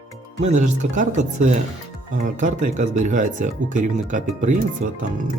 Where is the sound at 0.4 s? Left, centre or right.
Right.